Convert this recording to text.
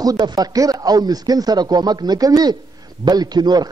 خو د فقیر او مسکین سره کومک نه کوي، بلکې نور.